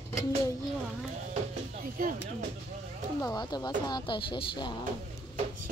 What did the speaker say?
Người gì hả? Không bảo tôi bắt sao tại xe xe.